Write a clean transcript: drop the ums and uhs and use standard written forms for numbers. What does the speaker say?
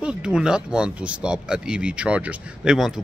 Do not want to stop at EV chargers. They want to